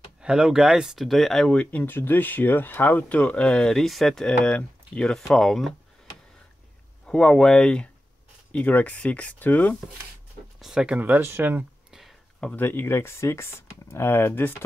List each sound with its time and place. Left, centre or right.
0.2 s speech: centre
1.5 s speech: centre
5.3 s speech: centre
7.1 s speech: centre
10.6 s speech: centre
11.0 s speech: right
12.5 s speech: left